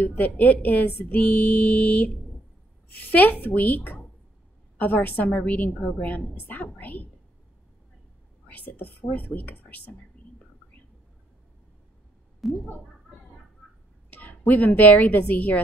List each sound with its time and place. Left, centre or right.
0.0 s speech: left
5.3 s speech: left
8.5 s speech: left
10.1 s a sound: left
12.4 s a sound: centre
14.8 s speech: left